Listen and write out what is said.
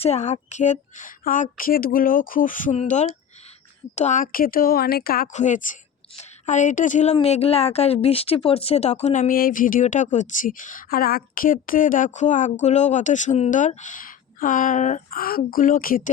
আখ ক্ষেতগুলো খুব সুন্দর। তো আখ খেতেও অনেক আখ হয়েছে। আর এটা ছিল মেঘলা আকাশ, বৃষ্টি পড়ছে, তখন আমি এই ভিডিওটা করছি। আর আখ ক্ষেতে দেখো আখগুলো কত সুন্দর, আর আখগুলো খেতে।